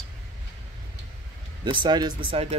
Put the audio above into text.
This side is the side that